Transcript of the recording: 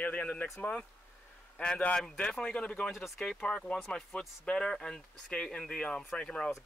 Near the end of next month. And I'm definitely going to be going to the skate park once my foot's better and skate in the Frankie Morales.